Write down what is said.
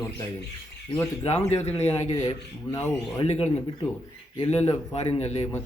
ನೋಡ್ತಾ ಇದ್ದೀನಿ. ಇವತ್ತು ಗ್ರಾಮ ದೇವತೆಗಳು ಏನಾಗಿದೆ, ನಾವು ಹಳ್ಳಿಗಳನ್ನು ಬಿಟ್ಟು ಎಲ್ಲೆಲ್ಲ ಫಾರಿನ್ನಲ್ಲಿ ಮತ್ತು.